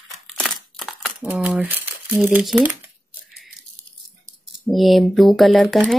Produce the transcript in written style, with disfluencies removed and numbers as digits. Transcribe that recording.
और ये देखिए, ये ब्लू कलर का है।